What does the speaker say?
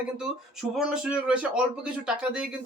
কিন্তু সুবর্ণ সুযোগ রয়েছে, অল্প কিছু টাকা দিয়ে কিন্তু।